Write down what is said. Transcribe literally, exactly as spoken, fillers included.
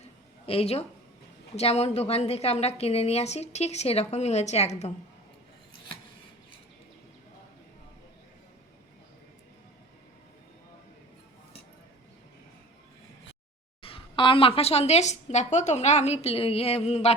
এই যে যেমন দোকান থেকে আমরা কিনে নিয়ে আসি ঠিক সেরকমই হয়েছে একদম। আমার মাখা সন্দেশ দেখো তোমরা, আমি ইয়ে।